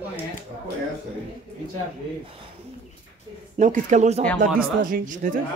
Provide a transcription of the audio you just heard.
Conhece aí. A gente já veio. Não, que fica longe da vista da gente, entendeu?